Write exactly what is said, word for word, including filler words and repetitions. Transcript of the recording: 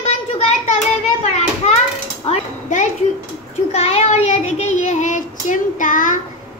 बन चुका है तवे पे पराठा और डल चुका है। और यह देखिए ये है चिमटा।